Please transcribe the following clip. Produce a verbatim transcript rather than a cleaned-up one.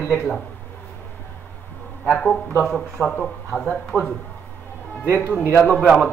লিখলাম একক, দশক, শতক, হাজার, অযুত। যেহেতু নিরানব্বই আমার।